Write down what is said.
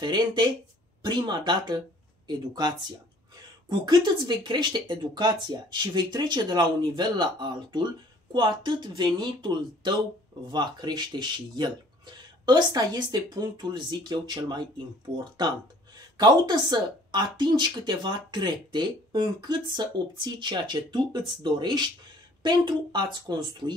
Aferente, prima dată, educația. Cu cât îți vei crește educația și vei trece de la un nivel la altul, cu atât venitul tău va crește și el. Ăsta este punctul, zic eu, cel mai important. Caută să atingi câteva trepte încât să obții ceea ce tu îți dorești pentru a-ți construi.